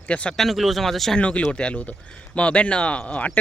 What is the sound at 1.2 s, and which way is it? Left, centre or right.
Speech, left.